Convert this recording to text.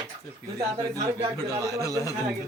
তুই তাড়াতাড়ি থালি ডাক দে, নাহলে।